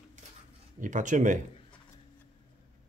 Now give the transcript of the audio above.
I patrzymy.